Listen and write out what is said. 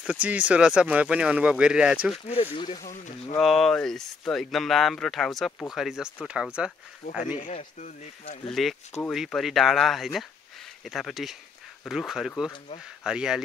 यस्तो चिसो रहेछ, म पनि अनुभव गरिरहेको छु। यस्तो एकदम राम्रो ठाउँ छ, पोखरी जस्तो ठाउँ छ। हामी लेकको वरिपरि डाँडा होइन, यतापट्टि रुखहरूको हरियाली।